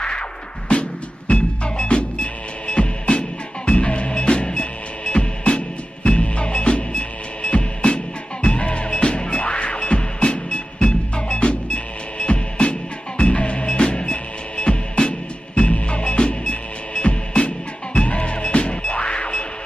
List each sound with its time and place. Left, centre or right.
0.7 s music: left
13.7 s music: left
16.0 s music: left
17.9 s music: left